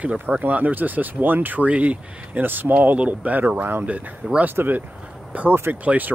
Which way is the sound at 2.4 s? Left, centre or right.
Right.